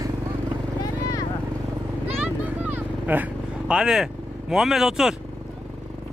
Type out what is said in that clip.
Hadi Muhammed otur.